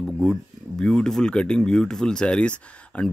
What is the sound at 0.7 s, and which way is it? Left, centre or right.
Speech, centre.